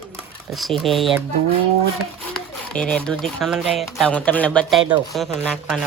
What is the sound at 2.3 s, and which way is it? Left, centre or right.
Speech, centre.